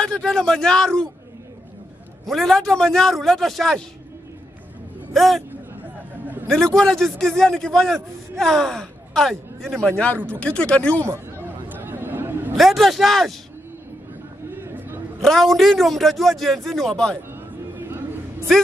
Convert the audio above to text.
Tena manyaru. Mlileta manyaru, leta shashi. Nilikuwa najisikizia nikifanya ai, hii ni manyaru tu, kichwa ikaniuma. Leta shashi. Raundi ndio mtajua Gen Z ni wabaya. Sisi.